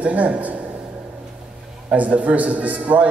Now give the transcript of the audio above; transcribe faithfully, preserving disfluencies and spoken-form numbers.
The hand. As the verses describe.